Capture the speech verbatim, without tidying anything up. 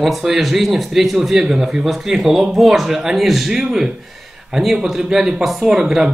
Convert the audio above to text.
Он в своей жизни встретил веганов и воскликнул: «О боже, они живы!» Они употребляли по сорок грамм.